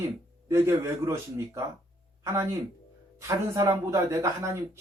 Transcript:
내게 왜 그러십니까? 하나님, 다른 사람보다 내가 하나님